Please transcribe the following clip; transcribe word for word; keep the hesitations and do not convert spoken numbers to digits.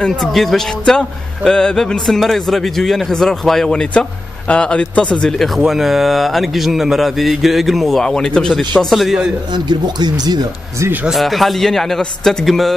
نتقيت باش حتى باب نسن مرة يزرى فيديو يعني خزرا الخبايا ونيتا غادي يتصل زي الاخوان. أنا كيج النمرة هذه الموضوع ونيتا باش غادي يتصل. نقربو قديم مزيده زيش. حاليا يعني غا ستة.